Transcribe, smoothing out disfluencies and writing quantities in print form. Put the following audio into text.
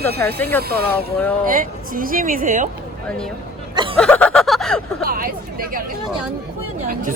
진짜 잘생겼더라고요. 에? 진심이세요? 아니요. 아이스크림 4개 할래? 호연이 안.